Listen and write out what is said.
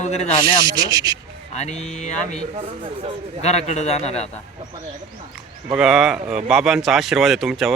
वगैरे झालंय आमचं आणि आम्ही घराकडे जाणार आहे आता. बघा, बाबांचा आशीर्वाद आहे तुमच्यावर.